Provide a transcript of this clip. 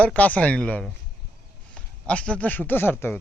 আর কাঁচাই নিল আরো। আস্তে আস্তে সুতো ছাড়তে হবে।